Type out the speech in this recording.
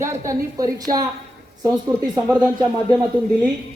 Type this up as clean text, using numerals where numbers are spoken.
विद्यार्थ्यांनी परीक्षा संस्कृती संवर्धनच्या माध्यमातून दिली.